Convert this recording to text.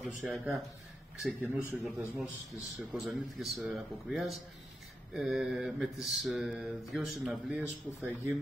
Παραδοσιακά ξεκινούσε ο γιορτασμός της Κοζανίτικης Αποκριάς με τις δύο συναυλίες που θα γίνουν.